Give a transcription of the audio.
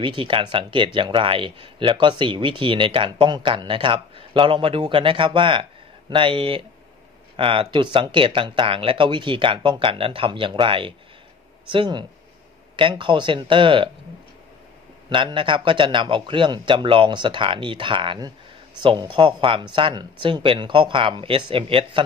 วิธีการสังเกตอย่างไร แล้วก็ 4 วิธีในการป้องกันนะครับ เราลองมาดูกันนะครับว่าใน จุดสังเกตต่างๆ และก็วิธีการป้องกันนั้นทำอย่างไร ซึ่ง แก๊ง call center นั้นนะครับก็จะนำเอาเครื่องจำลองสถานีฐาน ส่งข้อความสั้น ซึ่งเป็นข้อความ SMS